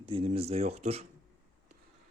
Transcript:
Dinimizde yoktur.